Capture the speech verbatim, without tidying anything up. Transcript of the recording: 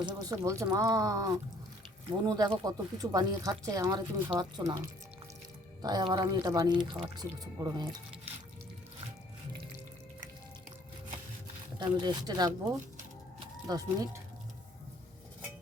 বসে বসে বলছে, মা বনু দেখো কত কিছু বানিয়ে খাচ্ছে, আমারে তুমি খাওয়াচ্ছ না। তাই আবার আমি এটা বানিয়ে খাওয়াচ্ছি বড় মেয়ের। এটা আমি রেস্টে রাখবো দশ মিনিট।